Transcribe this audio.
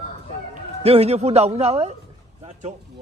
Nhưng hình như phun đồng sao ấy.